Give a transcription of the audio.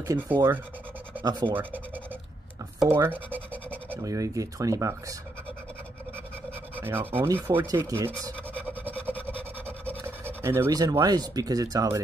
Looking for a 4. A 4, and we would get 20 bucks. I got only 4 tickets. And the reason why is because it's a holiday.